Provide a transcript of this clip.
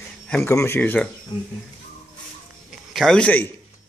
Haven't got much use of. Cozy.